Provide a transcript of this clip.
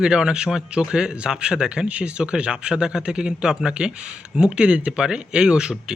অনেক সময় চোখে ঝাপসা দেখেন, সেই চোখের ঝাপসা দেখা থেকে কিন্তু আপনাকে মুক্তি দিতে পারে এই ওষুধটি।